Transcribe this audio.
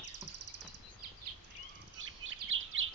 (no speech)